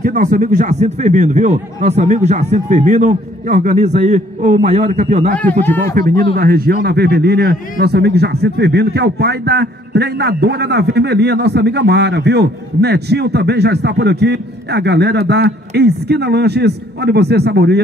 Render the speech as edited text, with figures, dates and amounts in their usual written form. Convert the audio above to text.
Aqui nosso amigo Jacinto Firmino, viu? Nosso amigo Jacinto Firmino, que organiza aí o maior campeonato de futebol feminino da região, na Vermelhinha. Nosso amigo Jacinto Firmino, que é o pai da treinadora da Vermelhinha, nossa amiga Mara, viu? Netinho também já está por aqui. É a galera da Esquina Lanches, onde você saboreia.